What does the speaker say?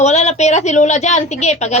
Wala na pera si Lola dyan. Sige, pag.